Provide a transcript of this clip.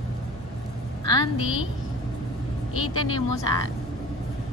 Andy y tenemos a